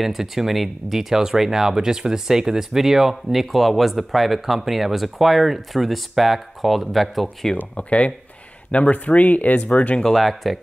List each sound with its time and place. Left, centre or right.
0.0 s speech: centre
7.7 s speech: left
9.7 s speech: left
10.1 s speech: centre